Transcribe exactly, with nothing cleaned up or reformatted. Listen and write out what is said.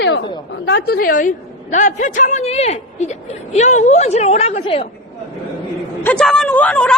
놔두세요. 나 표창원이 이제 이 의원실 오라 그러세요. 표창원 의원 오라.